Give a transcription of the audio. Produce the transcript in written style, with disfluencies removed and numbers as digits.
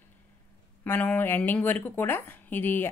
మనం ఎండింగ్ వరకు కూడా ఇది.